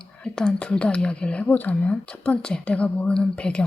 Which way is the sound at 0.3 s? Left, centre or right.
Centre.